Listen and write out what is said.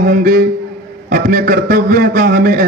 होंगे, अपने कर्तव्यों का हमें।